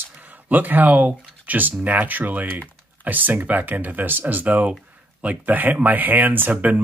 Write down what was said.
Look how just naturally I sink back into this as though like my hands have been